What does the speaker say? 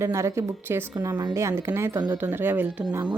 2:30కి book చేసుకున్నామండి, అందుకనే తొందర తొందరగా వెళ్తున్నాము.